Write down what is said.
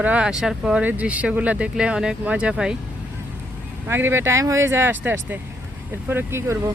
আসার পর এই দৃশ্যগুলো দেখলে অনেক মজা পাই। মাগরিবের টাইম হয়ে যায় আসতে আসতে, এরপরে কি করব।